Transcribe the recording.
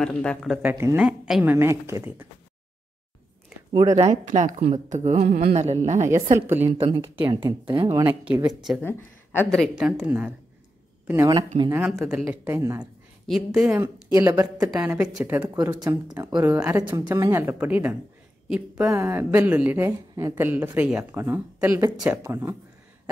ಮರಂದಾಕಡ ಕಾಟಿನ ಐಮಮೆ ಹಾಕ್ಯದಿದು. ಕೂಡ ರಾಯ್ತಲ ಹಾಕುಂಬತ್ತಿಗೂ ಮುನ್ನಲೆಲ್ಲ ಎಸಲ್ ಪುಲಿ ಅಂತಂದು ಕಿಟ್ಟಿ ತಿಂತು ಒಣಕ್ಕಿ ಬೆಚ್ಚದು ಅದ್ರ ಇಟ್ಟಂಡು ತಿನ್ನಾರು. ಪಿನ್ನೆ ಒಣಕ್ ಮೀನು ಅಂಥದ್ದೆಲ್ಲ ಇಟ್ಟ ತಿನ್ನಾರು. ಇದು ಎಲ್ಲ ಬರ್ತಿಟ್ಟಾನೆ ಬೆಚ್ಚಿಟ್ಟು ಅದಕ್ಕೆ ಒಂದು ಚಮಚ, ഒരു ಅರೆ ಚಮಚ ಮഞ്ഞಳ ಪೊಡಿ ಇಡೋಣ. ಇಪ್ಪ ಬೆಳ್ಳುಳ್ಳಿಡೆ ತೆಲ್ಲ ಫ್ರೈ ಹಾಕೋಣ, ತೆಲ್ಲ ಬೆಚ್ಚ ಹಾಕೋಣ.